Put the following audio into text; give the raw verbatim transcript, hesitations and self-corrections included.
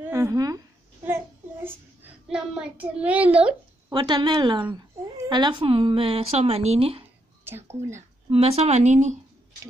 Mhm. Na, na, na watermelon. Watermelon. Alafu mmesoma nini? Chakula. Mmesoma nini?